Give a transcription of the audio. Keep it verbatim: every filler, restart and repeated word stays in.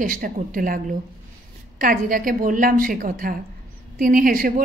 চেষ্টা করতে লাগলো। কাজীদাকে বললাম সে কথা, তিনি হেসে।